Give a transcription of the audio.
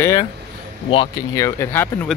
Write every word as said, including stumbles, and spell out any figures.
There, walking here. It happened with